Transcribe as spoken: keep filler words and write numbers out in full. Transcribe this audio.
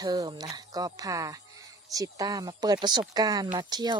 ทอมนะ ก็พา ชิต้ามาเปิดประสบการณ์มาเที่ยว